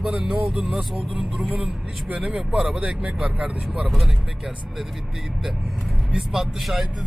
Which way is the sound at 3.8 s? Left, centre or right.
Centre.